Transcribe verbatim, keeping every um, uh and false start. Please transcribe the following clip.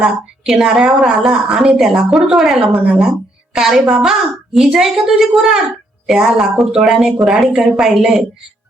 किनाऱ्यावर आला आणि त्या लाकूड तोड्याला म्हणाला, का रे बाबा, हीच आहे का तुझी कुऱ्हाड? त्या लाकूड तोड्याने कुऱ्हाडीकडे पाहिले.